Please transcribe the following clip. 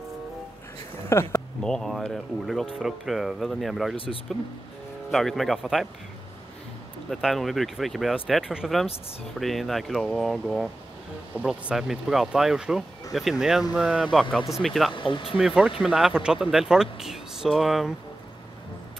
Nå har Ole gått for å prøve den hjemmelagde suspen, laget med gaffateip. Dette er noe vi bruker for å ikke bli arrestert, først og fremst, fordi det er ikke lov å gå og blotte seg midt på gata i Oslo. Vi har funnet en bakgate som ikke det er altfor mye folk, men det er fortsatt en del folk, så.